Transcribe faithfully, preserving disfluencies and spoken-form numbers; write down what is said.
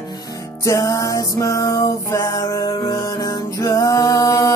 Does Mo Farah run on drugs?